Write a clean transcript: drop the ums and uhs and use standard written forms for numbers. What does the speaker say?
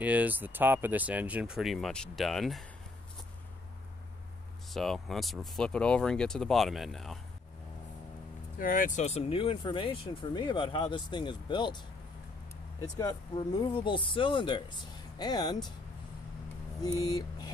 Is the top of this engine pretty much done. So let's flip it over and get to the bottom end now. All right, so some new information for me about how this thing is built. It's got removable cylinders, and the